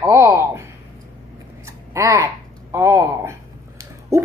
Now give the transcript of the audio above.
All. At all. Ooh,